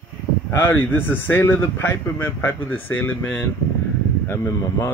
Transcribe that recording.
Howdy, this is Sailor the Piper Man, Piper the Sailor Man. I'm in my